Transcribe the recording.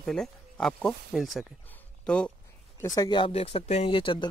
पहले आपको मिल सके। तो जैसा कि आप देख सकते हैं ये चादर।